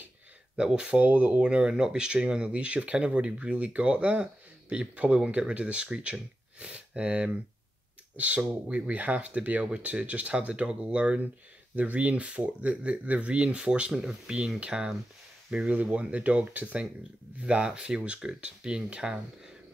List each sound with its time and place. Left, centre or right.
0.6 s speech: centre
1.0 s speech: right
1.4 s speech: right
15.5 s speech: right